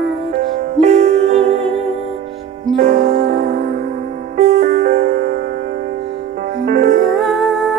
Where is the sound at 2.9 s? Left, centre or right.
Right.